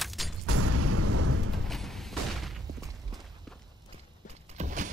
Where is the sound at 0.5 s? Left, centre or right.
Right.